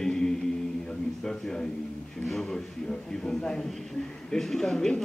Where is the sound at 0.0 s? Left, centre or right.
Centre.